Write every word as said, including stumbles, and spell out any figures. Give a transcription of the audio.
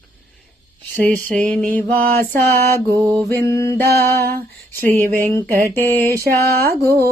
Shri Srinivasa Govinda, Shri Venkatesha.